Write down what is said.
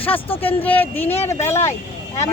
স্বাস্থ্যকেন্দ্রে দিনের বেলায়।